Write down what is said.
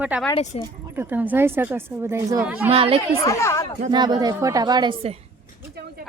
ફોટા પાડે છે, તો તમે જોઈ શકો છો બધા. જો માં લખ્યું છે ના, બધા ફોટા પાડે છે.